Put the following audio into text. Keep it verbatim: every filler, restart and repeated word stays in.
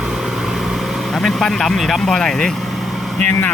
ถ้าเป็นปั้นดำนี่ดำบ่ได้เด้ แห้งน้ำ.